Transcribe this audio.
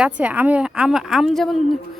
গাছে আম যেমন।